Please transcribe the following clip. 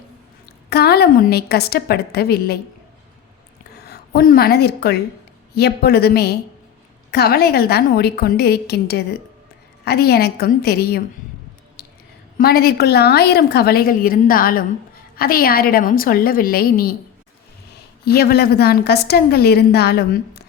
காலம் உன்னை கஷ்டப்படுத்தவில்லை. உன் மனதிற்குள் எப்பொழுதுமே கவலைகள் தான் ஓடிக்கொண்டு இருக்கின்றது. அது எனக்கும் தெரியும். மனதிற்குள் ஆயிரம் கவலைகள் இருந்தாலும் அதை யாரிடமும் சொல்லவில்லை நீ. எவ்வளவுதான் கஷ்டங்கள் இருந்தாலும்.